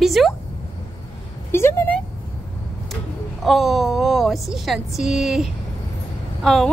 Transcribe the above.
Bisous. Bisous, mémé. Oh, c'est gentil. Oh.